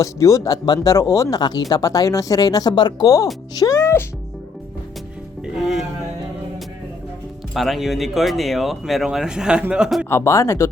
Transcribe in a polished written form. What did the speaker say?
Boss Jude at banda roon, nakakita pa tayo ng sirena sa barko. Sheesh! Eh, parang unicorn eh, oh. Merong ano sa ano. Aba,